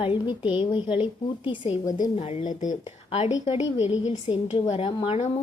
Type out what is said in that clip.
கல்வி தேவைகளை பூர்த்தி செய்வது நல்லது. அடிக்கடி வெளியில் சென்று வர மனமும்.